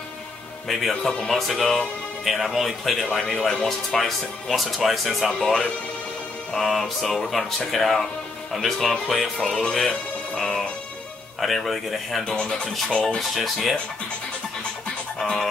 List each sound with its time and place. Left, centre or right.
0.7 s speech: centre
5.3 s speech: centre
6.5 s speech: centre
9.5 s speech: centre
9.8 s speech: centre
12.3 s speech: centre
13.3 s speech: centre
15.1 s music: centre